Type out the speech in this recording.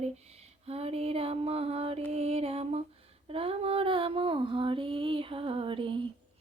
Hare Ram Hare Ram Ram Ram Hare Hare.